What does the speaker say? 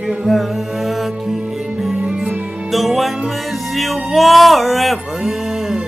You're lucky enough, though I miss you forever.